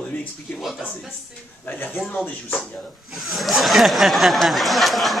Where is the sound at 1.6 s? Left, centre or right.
Left.